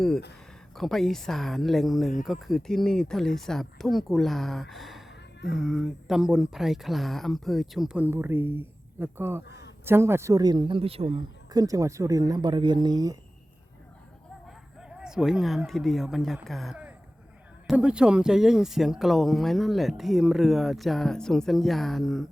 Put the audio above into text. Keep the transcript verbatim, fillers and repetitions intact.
ของภาคอีสานแหล่งหนึ่งก็คือที่นี่ทะเลสาบทุ่งกุลา อืมตำบลไพรขลาอำเภอชุมพลบุรี แล้วก็จังหวัดสุรินทร์ท่านผู้ชม ขึ้นจังหวัดสุรินทร์นะบริเวณนี้ สวยงามทีเดียวบรรยากาศ ท่านผู้ชมจะได้ยินเสียงกลองไหมนั่นแหละทีมเรือจะส่งสัญญาณ